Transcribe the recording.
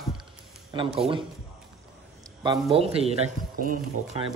Cái 5 củ này. 34 thì đây cũng 1 2.